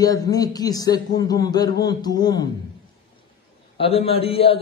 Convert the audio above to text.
Fiat mihi secundum verbum tuum. Ave Maria,